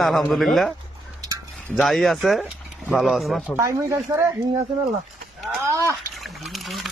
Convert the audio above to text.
আলহামদুলিল্লাহ, যাই আছে ভালো আছে। টাইম হয়ে গেছে রে, হিং আছে না।